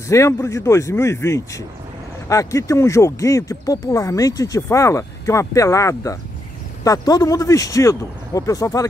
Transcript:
Dezembro de 2020. Aqui tem um joguinho que popularmente a gente fala que é uma pelada. Tá todo mundo vestido. O pessoal fala.